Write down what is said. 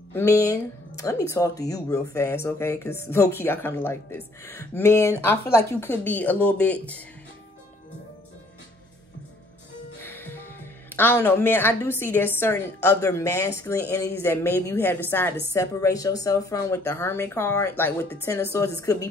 Men, let me talk to you real fast, okay? Because low-key, I kind of like this. Men, I feel like you could be a little bit, I don't know, man, I do see there's certain other masculine entities that maybe you have decided to separate yourself from with the Hermit card, like with the Ten of Swords. This could be